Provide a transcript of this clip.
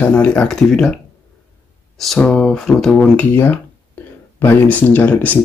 Chaanaalii activeidha. So firootawwan kiyyaa, baay'een isin jaaladha, isin.